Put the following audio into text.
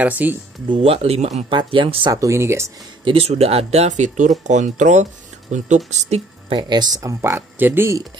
Versi 254 yang satu ini guys. Jadi sudah ada fitur kontrol untuk stick PS4. Jadi